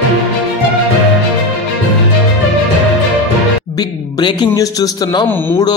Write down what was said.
Big breaking news చూస్తున్నాం. మూడో